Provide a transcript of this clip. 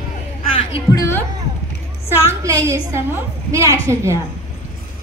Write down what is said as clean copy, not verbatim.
ఇప్పుడు song play చేస్తాము, మీరు యాక్షన్ చేయాలి.